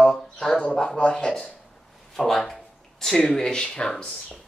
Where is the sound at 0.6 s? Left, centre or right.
Left.